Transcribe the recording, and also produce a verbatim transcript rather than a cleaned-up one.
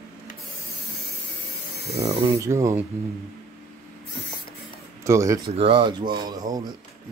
That one's gone. Till it hits the garage wall to hold it.